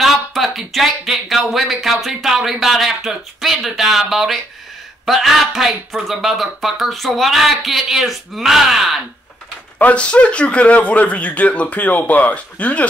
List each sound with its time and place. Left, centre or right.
0.0 s speech: centre
9.8 s speech: left